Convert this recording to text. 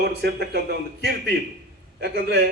ಅವ್ರಿಗೆ ಸೇರ್ತಕ್ಕಂಥ ಒಂದು ಕೀರ್ತಿ ಇದು. ಯಾಕಂದ್ರೆ.